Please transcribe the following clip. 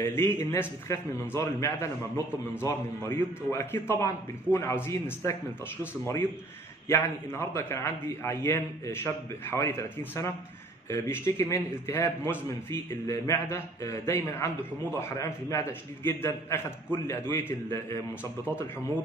ليه الناس بتخاف من منظار المعدة لما بنطلب منظار من المريض؟ وأكيد طبعا بنكون عاوزين نستكمل تشخيص المريض. يعني النهارده كان عندي عيان شاب حوالي 30 سنة بيشتكي من التهاب مزمن في المعدة، دايما عنده حموضه وحرقان في المعدة شديد جدا، اخذ كل أدوية مثبطات الحموضة.